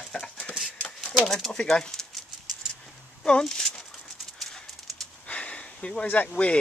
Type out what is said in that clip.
Go on then, off you go. Go on. You always act weird.